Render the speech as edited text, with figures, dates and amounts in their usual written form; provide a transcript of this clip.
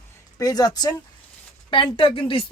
পেয়ে যাচ্ছেন। প্যান্টটা কিন্তু।